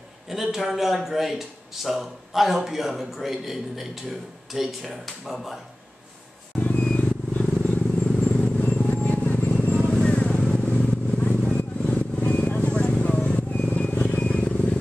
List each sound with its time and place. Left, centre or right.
0.3 s speech: centre
6.6 s vehicle: left
8.2 s a sound: centre
9.6 s vehicle: left
9.8 s vehicle: centre